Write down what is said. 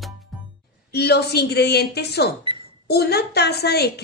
Los ingredientes son una taza de